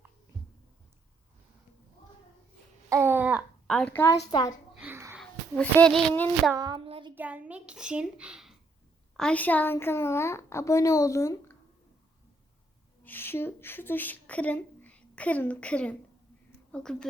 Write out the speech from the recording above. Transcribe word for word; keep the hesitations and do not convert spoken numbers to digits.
Ee, arkadaşlar bu serinin devamları gelmek için aşağıdan kanala abone olun. Şu şu tuşu kırın, kırın, kırın. Bakın.